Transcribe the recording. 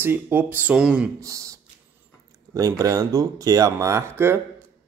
Opções. Lembrando que a marca.